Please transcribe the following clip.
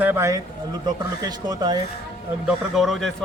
साहेब आहेत, डॉक्टर लोकेश खोत आहेत, डॉक्टर गौरव जयस्वाल.